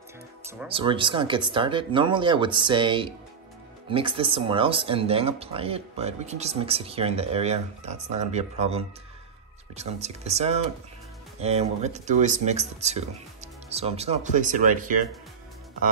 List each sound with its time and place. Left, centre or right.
0.5 s speech: centre